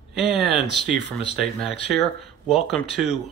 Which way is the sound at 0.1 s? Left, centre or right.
Centre.